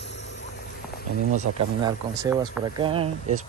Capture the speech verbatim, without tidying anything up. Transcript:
Venimos a caminar con Sebas por acá. Es